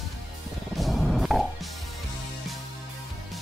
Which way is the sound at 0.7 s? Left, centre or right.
Centre.